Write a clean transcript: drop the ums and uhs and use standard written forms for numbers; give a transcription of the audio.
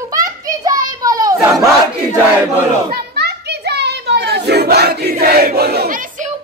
की जय बोलो, संभाग की जय बोलो, संभाग की जय बोलो, शिवबाग की जय बोलो। अरे शिव।